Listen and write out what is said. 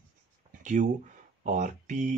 Q और P।